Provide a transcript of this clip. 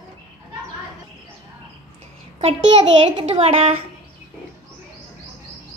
கட்டி அதை எடுத்துட்டு வாடா.